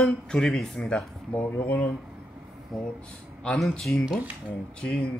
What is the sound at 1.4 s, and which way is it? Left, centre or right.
Speech, left.